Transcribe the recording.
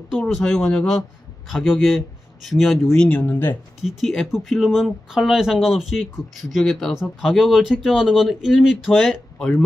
도를 사용하냐가 가격의 중요한 요인이었는데, DTF 필름은 칼라에 상관없이 그 규격에 따라서 가격을 책정하는 거는 1m에 얼마.